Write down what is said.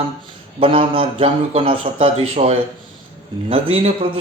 બનાવનાર જામ્યુકોના સત્તાધીશોએ નદીને પ્રદૂષિત.